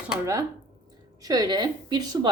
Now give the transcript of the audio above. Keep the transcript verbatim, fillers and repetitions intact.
Sonra şöyle bir su